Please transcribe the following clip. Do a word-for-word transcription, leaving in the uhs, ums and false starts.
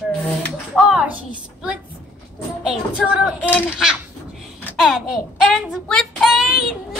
Or she splits a turtle in half. And it ends with a